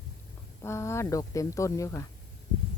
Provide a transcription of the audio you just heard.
ป้าดดกเต็มต้นอยู่ค่ะ